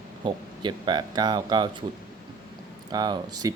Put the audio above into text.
6 7 8 9 9 ชุด 9 10